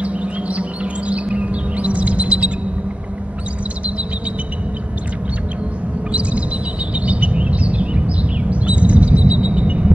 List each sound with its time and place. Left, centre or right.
0.0 s chirp: right
7.0 s bird: right